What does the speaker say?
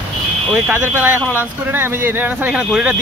ওই কাজের পেলায় এখনো লাঞ্চ করে নাই। আমি যে স্যার এখানে ঘড়িটা।